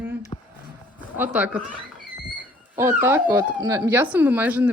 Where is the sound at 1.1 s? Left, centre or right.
Centre.